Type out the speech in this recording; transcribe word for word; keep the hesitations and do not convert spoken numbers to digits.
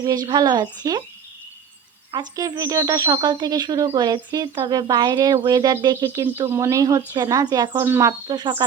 বেশ ভালো আছি। আজকের ভিডিওটা সকাল থেকে শুরু করেছি, তবে বাইরের ওয়েদার দেখে কিন্তু মনেই হচ্ছে না যে এখন মাত্র সকাল।